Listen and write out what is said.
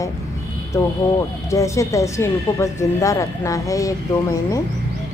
तो हो जैसे तैसे इनको बस ज़िंदा रखना है 1-2 महीने।